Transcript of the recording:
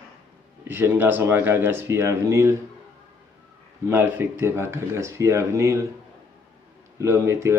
Jèn gason pa ka gaspiye avni l, malfektè pa ka gaspiye avni l. Lè w mete.